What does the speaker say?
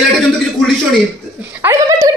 জন্য কিছু খুলিসও নি। আরে বাবা, তুই।